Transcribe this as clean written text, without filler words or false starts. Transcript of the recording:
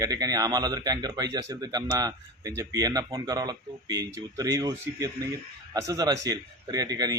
या ठिकाणी आम्हाला जर टँकर पाहिजे असेल तर त्यांना त्यांच्या PNना फोन करावा लागतो. PNची उत्तरही व्यवस्थित येत नाही आहेत. असं जर असेल तर या ठिकाणी.